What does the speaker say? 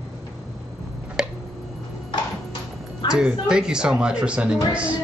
Dude, thank you so much for sending this.